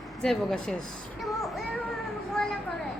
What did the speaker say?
যাইব গা শেষ। মনে করে।